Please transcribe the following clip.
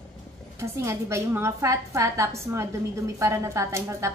Kasi nga, di ba, yung mga fat-fat, tapos mga dumi-dumi para natatanggal.